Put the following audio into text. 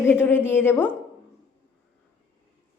ভেতরে দিয়ে দেব।